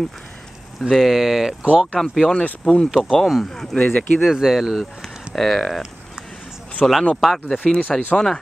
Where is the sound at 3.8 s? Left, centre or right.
Left.